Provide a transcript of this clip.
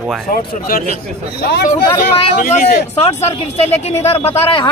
हुआ है? Short circuit से, लेकिन इधर बता रहा है।